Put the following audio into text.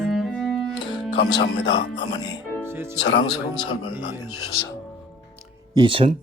감사합니다, 어머니. 자랑스러운 삶을 남겨주셔서.